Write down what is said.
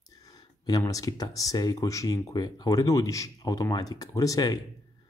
Vediamo la scritta Seiko 5 a ore 12, Automatic ore 6.